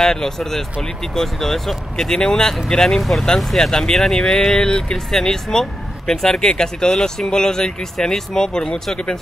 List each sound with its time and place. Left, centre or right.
0.0 s speech: centre
3.0 s speech: centre